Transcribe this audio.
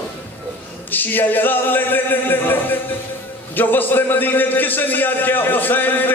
شیعہ الزام لیندے جو وسدے مدینے چ کسے نہیں آکھیا حسین۔